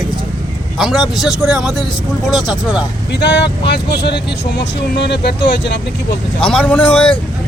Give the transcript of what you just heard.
গেছে। আমরা বিশেষ করে আমাদের স্কুল পড়ুয়া ছাত্ররা। বিধায়ক 5 বছরে কি সমষ্টি উন্নয়নে ব্যর্থ হয়েছেন, আপনি কি বলতে চান? আমার মনে হয়।